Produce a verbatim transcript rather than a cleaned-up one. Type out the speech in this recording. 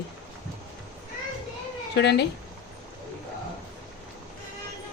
చూడండి.